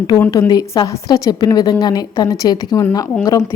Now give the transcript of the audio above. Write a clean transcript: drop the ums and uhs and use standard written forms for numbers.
అంటూ ఉంటుంది. సహస్ర చెప్పిన విధంగానే తన చేతికి ఉన్న ఉంగరం.